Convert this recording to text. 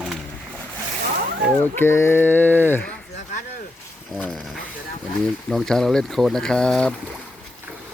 โอเค วันนี้น้องช้างเราเล่นโคลนนะครับ